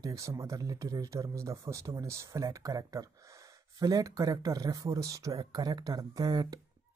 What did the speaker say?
Take some other literary terms. The first one is flat character. Flat character refers to a character that